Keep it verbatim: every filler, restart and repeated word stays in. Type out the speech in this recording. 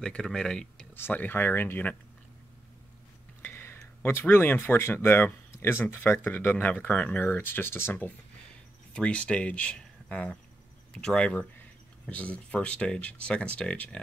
They could have made a slightly higher end unit. What's really unfortunate, though, isn't the fact that it doesn't have a current mirror. It's just a simple three-stage uh, driver, which is the first stage, second stage,